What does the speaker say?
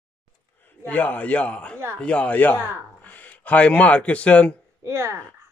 Ja, ja. Ja, ja. Hei, Markussen. Ja.